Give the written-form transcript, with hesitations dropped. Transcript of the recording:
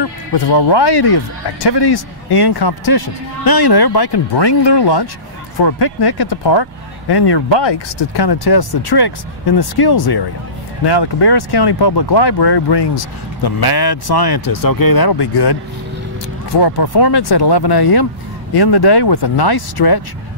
With a variety of activities and competitions. Now, you know, everybody can bring their lunch for a picnic at the park and your bikes to kind of test the tricks in the skills area. Now, the Cabarrus County Public Library brings the Mad Scientist. Okay, that'll be good. For a performance at 11 a.m. in the day with a nice stretch.